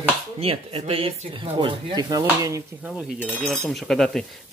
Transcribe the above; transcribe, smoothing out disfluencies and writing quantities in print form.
Нет, это есть технология. Коль, технология не в технологии дело. Дело в том, что когда ты